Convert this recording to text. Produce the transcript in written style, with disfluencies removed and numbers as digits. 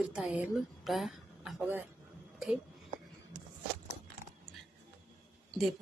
Fritar ela pra afogar ela, ok? Depois.